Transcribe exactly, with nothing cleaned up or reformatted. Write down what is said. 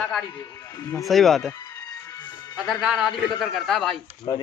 सही बात है। कदरदान आदमी कदर करता है भाई।